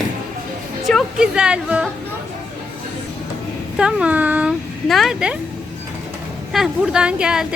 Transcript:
Çok güzel bu. Tamam. Nerede? Heh, buradan geldi.